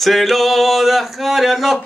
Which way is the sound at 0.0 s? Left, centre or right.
Centre.